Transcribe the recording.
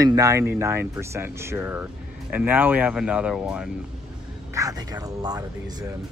99% sure. And now we have another one. God, they got a lot of these in.